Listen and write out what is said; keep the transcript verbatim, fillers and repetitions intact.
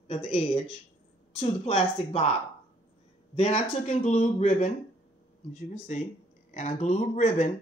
at the edge to the plastic bottle. Then I took and glued ribbon, as you can see, and I glued ribbon.